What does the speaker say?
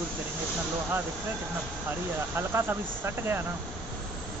करेंगे। इतना लोहा देख रहे हैं कितना भारी है, हल्का सा भी सट गया ना।